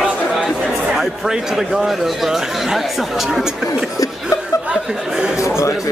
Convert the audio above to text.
I pray to the god of Hacksaw Jim.